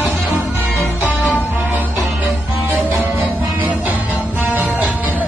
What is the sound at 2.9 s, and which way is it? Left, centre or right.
Music, right.